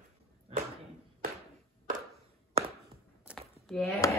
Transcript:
Okay. Yeah.